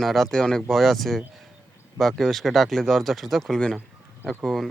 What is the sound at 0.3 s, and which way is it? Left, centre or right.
Speech, centre.